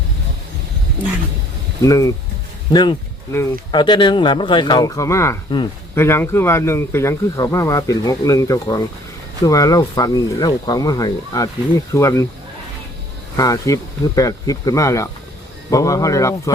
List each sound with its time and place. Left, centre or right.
1.8 s speech: centre
13.3 s speech: centre